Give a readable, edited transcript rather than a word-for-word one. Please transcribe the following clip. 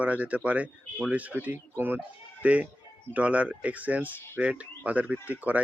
করা যেতে পারে। মূল্যস্ফীতি কমাতে dollar exchange rate বাজারভিত্তিক করাই।